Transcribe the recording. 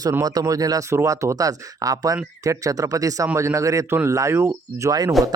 मतमोजणीला सुरुवात होताच आपण थेट छत्रपती संभाजीनगर येथून लाईव्ह जॉईन होत.